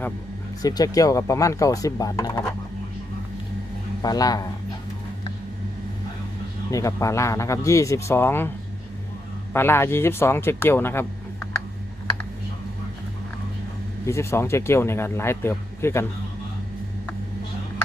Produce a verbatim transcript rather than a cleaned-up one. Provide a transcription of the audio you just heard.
ครับสิบเชเกลกับประมาณเก้าสิบบาทนะครับ ปลาล่า นี่กับปลาล่านะครับยี่สิบสอง ปลาล่ายี่สิบสองเชเกลนะครับ ยี่สิบสองเชเกลเนี่ยก็หลายเติบคือกัน